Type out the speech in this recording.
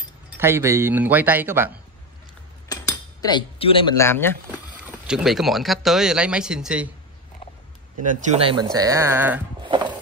Thay vì mình quay tay các bạn. Cái này trưa nay mình làm nhé. Chuẩn bị có một anh khách tới lấy máy CNC, cho nên trưa nay mình sẽ.